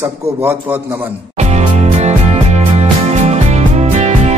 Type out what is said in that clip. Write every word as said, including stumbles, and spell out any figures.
सबको बहुत बहुत नमन।